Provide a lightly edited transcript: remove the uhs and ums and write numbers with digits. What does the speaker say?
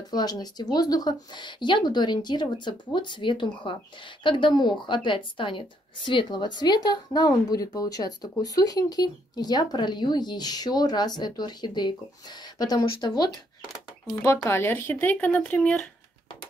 Влажности воздуха. Я буду ориентироваться по цвету мха. Когда мох опять станет светлого цвета, да, он будет получаться такой сухенький, я пролью еще раз эту орхидейку. Потому что вот в бокале орхидейка, например,